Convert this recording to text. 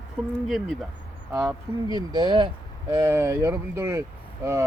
품귀입니다. 품귀인데 여러분들.